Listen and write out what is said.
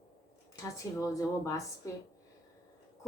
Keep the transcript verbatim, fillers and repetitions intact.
আশা ছিল যে ও বাঁচবে।